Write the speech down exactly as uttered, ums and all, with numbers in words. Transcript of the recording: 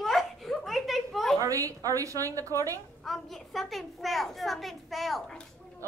Wait, they both. Are we are we showing the coding? Um, yeah, something failed. Something failed.